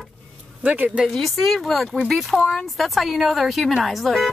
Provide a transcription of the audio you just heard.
Look at that. You see? Look, we beep horns. That's how you know they're humanized. Look.